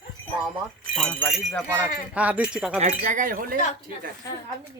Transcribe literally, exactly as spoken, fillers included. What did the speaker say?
মা আমার পাঁচ বাড়ির ব্যাপার আছে। হ্যাঁ দিচ্ছি কাকা, এক জায়গায় হলে ঠিক আছে।